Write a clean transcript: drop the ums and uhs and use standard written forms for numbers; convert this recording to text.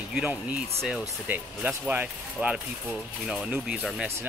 You don't need sales today. So that's why a lot of people, you know, newbies are messing